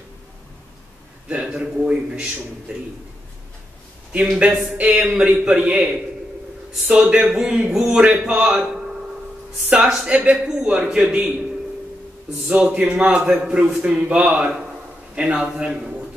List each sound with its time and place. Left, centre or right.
1.3 s a man's voice: centre
4.4 s a man's voice: centre
12.4 s a man's voice: centre